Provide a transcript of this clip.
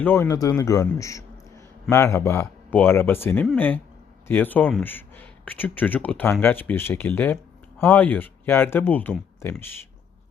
Oynadığını görmüş. "Merhaba, bu araba senin mi?" diye sormuş. Küçük çocuk utangaç bir şekilde "Hayır, yerde buldum." demiş.